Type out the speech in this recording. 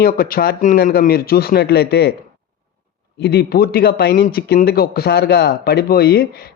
యొక్క చార్ట్ని కనుక మీరు చూసినట్లయితే ఇది పూర్తిగా పైనుంచి కిందకి ఒక్కసారిగా పడిపోయి.